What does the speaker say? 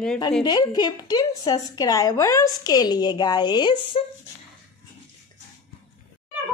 115 subscribers के लिए guys.